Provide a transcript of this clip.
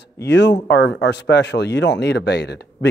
You are special. You don't need abated.